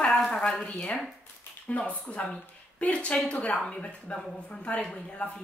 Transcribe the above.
40 calorie, no scusami, per 100 grammi, perché dobbiamo confrontare quelli alla fine.